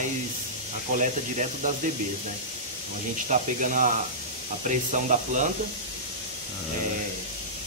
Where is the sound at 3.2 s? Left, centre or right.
Right.